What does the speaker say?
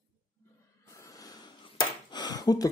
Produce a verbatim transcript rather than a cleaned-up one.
Вот.